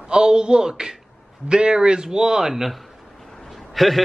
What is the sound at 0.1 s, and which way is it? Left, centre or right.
Speech, right.